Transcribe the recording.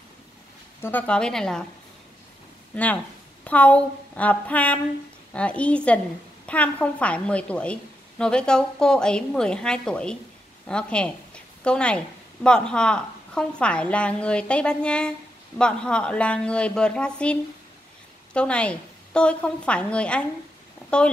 Chúng ta có bên này là nào, Paul, Pam isn't, Pam không phải 10 tuổi. Nối với câu cô ấy 12 tuổi. Ok. Câu này, bọn họ không phải là người Tây Ban Nha, bọn họ là người Brazil. Câu này, tôi không phải người Anh, tôi.